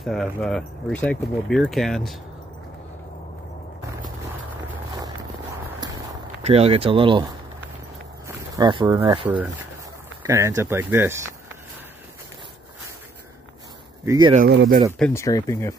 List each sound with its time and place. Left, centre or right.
0.0 s speech: centre
6.4 s speech: right
8.3 s speech: centre
14.0 s speech: centre
14.3 s speech: right
15.0 s speech: centre